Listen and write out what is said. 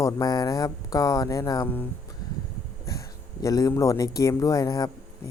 หลดมานะครับ ก็แนะนำ อย่าลืมโหลดในเกมด้วยนะครับ